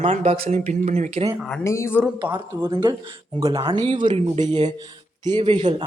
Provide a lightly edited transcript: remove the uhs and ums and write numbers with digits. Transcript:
Comment பாக்ஸ்லையும் பின் பண்ணி வைக்கிறேன். அனைவரும் பார்த்து ஓதுங்கள். உங்கள் அனைவரினுடைய தேவைகள்.